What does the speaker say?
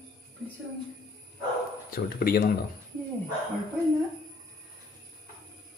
പിടിച്ചോ. ചവിട്ടി പിടിക്കുന്നുണ്ടോ? ഏ, കുഴപ്പമില്ല.